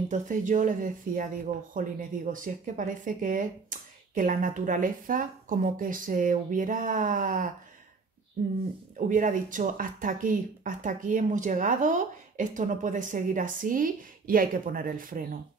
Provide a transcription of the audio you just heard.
Entonces yo les decía, digo, jolines, digo, si es que parece que es que la naturaleza como que se hubiera dicho hasta aquí hemos llegado, esto no puede seguir así y hay que poner el freno.